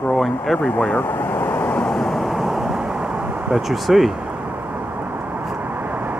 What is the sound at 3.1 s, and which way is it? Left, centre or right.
Vehicle, right.